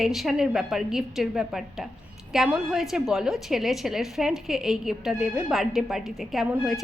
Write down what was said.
টেনশানের ব্যাপার গিফটের ব্যাপারটা। কেমন হয়েছে বলো? ছেলের ফ্রেন্ডকে এই গিফটটা দেবে বার্থডে পার্টিতে, কেমন হয়েছে?